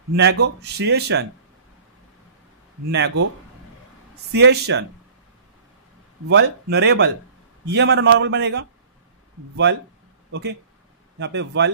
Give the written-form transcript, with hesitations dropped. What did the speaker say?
Negotiation, negotiation. Vulnerable, ये हमारा normal बनेगा वल, ओके, यहाँ पे